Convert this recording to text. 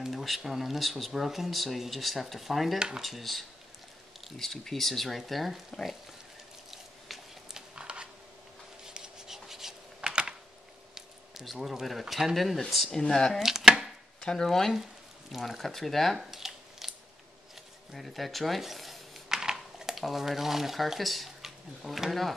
And the wishbone on this was broken, so you just have to find it, which is these two pieces right there. Right. There's a little bit of a tendon that's in that tenderloin. You want to cut through that, right at that joint. Follow right along the carcass and pull it right off.